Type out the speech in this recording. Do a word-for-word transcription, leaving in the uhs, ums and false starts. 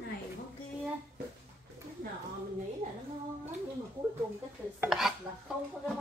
Này món kia, món nọ, mình nghĩ là nó ngon lắm, nhưng mà cuối cùng cái sự thật là không có cái.